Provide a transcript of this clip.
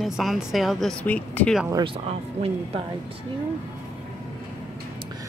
Is on sale this week, $2 off when you buy two.